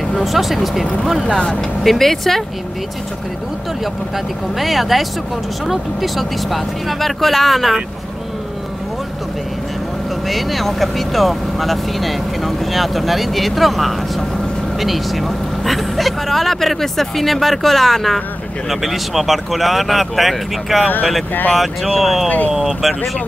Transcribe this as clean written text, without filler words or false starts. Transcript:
Non so se mi spiego, mollare. E invece? E invece ci ho creduto, li ho portati con me e adesso sono tutti soddisfatti. Prima Barcolana. Molto bene, molto bene. Ho capito alla fine che non bisognava tornare indietro, ma insomma, benissimo. Parola per questa fine Barcolana. Una bellissima barcolana, tecnica, un bel equipaggio, ben riuscito.